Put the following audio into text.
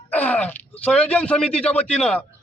संयोजन समितीच्या वतीनं.